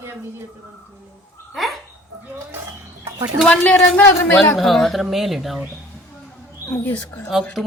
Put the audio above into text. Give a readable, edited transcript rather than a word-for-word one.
ಇದು one layer ಅಂದ್ರೆ ಅದ್ರ ಮೇಲೆ. ಅದರ ಮೇಲಿಡ ಅವಾಗ. ಮುಗಿಸ್ಕೊ. ಅವಾಗ.